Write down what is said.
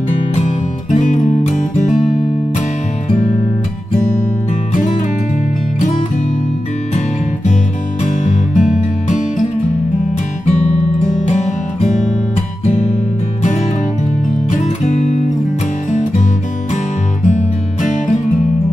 (no speech)